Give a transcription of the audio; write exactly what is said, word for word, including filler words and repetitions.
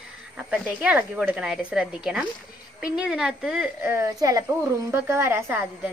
അപ്പോഴത്തേക്ക് ഇളക്കി കൊടുക്കണായിട്ട് ശ്രദ്ധിക്കണം. പിന്നെ ഇതിനകത്ത് ചിലപ്പോൾ ഉറുമ്പൊക്കെ വരാൻ സാധ്യത.